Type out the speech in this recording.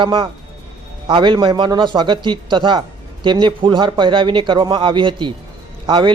આવેલ મહેમાનોના સ્વાગતથી તથા તેમને ફૂલહાર પહેરાવીને કરવામાં આવી હતી. આવેલ.